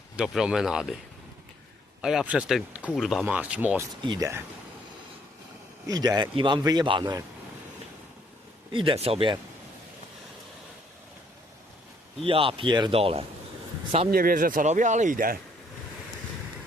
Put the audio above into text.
Do promenady. A ja przez ten kurwa mać most idę. Idę i mam wyjebane. Idę sobie. Ja pierdolę. Sam nie wierzę, co robię, ale idę.